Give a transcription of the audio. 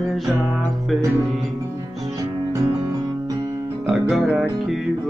Seja feliz. Agora que.